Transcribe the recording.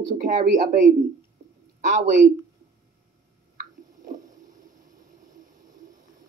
To carry a baby. I wait.